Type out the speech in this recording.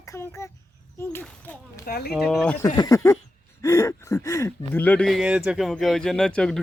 ও, ধুলো ঢুকে গেছে চোখে মুখে, ওই জন্য চোখ।